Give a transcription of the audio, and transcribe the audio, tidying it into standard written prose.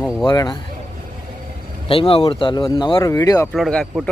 ಹೋಗೋಣ, ಟೈಮ್ ಆಗ್ಬಿಡ್ತು. ಅಲ್ಲಿ 1 ಅವರ್ ವೀಡಿಯೋ ಅಪ್ಲೋಡ್ಗೆ ಹಾಕ್ಬಿಟ್ಟು.